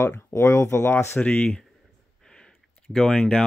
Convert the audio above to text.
Oil velocity going down.